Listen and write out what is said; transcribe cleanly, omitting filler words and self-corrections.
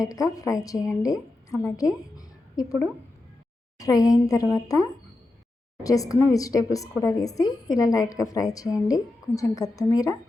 లైట్గా ఫ్రై చేయండి. అలాగే ఇప్పుడు ఫ్రై అయిన తర్వాత చేసుకున్న వెజిటేబుల్స్ కూడా వేసి ఇలా లైట్గా ఫ్రై చేయండి. కొంచెం కొత్తిమీర.